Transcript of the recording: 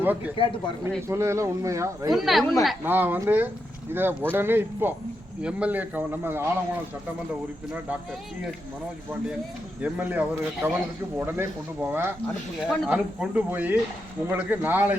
Okay, கேட்டு பாருங்க. நீங்க சொல்றதெல்லாம் உண்மையா? உண்மை, உண்மை. நான் வந்து இதை உடனே இப்போ எம்எல்ஏ நம்ம ஆலங்குளம் சட்டமன்ற உறுப்பினர் doctor PH Manoj Pandian MLA அவர்கள் கவனத்துக்கு உடனே கொண்டு போவேன். அனுப்புங்க. கொண்டு போய் உங்களுக்கு நாளை.